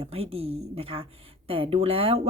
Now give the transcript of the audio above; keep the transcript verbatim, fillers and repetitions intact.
ให้ดีนะคะ แต่ดูแล้ว